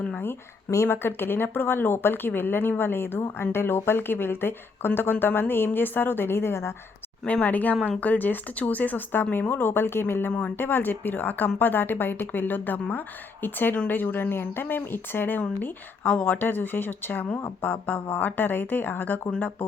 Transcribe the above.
ఉన్నాయి. మేము అక్కడికి వెళ్ళినప్పుడు వాళ్ళు లోపలికి వెళ్ళనివ్వలేదు. అంటే లోపలికి వెళ్తే కొంతమంది ఏం చేస్తారో తెలియదు కదా. మేము అడిగాము, అంకుల్ జస్ట్ చూసేసి వస్తాం మేము, లోపలికి ఏం వెళ్ళము అంటే వాళ్ళు చెప్పారు, ఆ కంప దాటి బయటికి వెళ్ళొద్దమ్మా, ఇటు సైడ్ ఉండే చూడండి అంటే మేము ఇటు సైడే ఉండి ఆ వాటర్ చూసేసి వచ్చాము. అబ్బా అబ్బా వాటర్ అయితే ఆగకుండా.